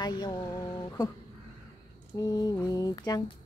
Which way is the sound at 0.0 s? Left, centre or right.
Centre.